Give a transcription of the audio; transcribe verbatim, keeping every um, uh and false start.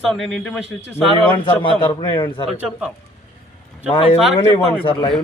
నేను ఇంటిమేషన్ ఇచ్చి సార్ మీరు ఇవ్వండి సార్, మా తరపున ఇవ్వండి సార్. చెప్తాం. చెప్తాం, సార్కి మా ఎదురుగానే ఇవ్వండి సార్ లైవ్.